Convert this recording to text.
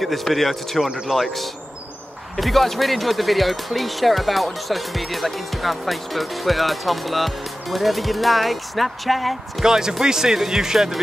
Get this video to 200 likes. If you guys really enjoyed the video, please share it about on your social media like Instagram, Facebook, Twitter, Tumblr, whatever you like, Snapchat. Guys, if we see that you've shared the